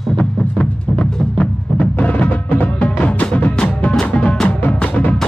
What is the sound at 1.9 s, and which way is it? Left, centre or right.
Music, left.